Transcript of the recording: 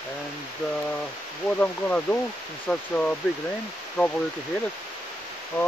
And what I'm gonna do in such a big rain, probably you can hear it.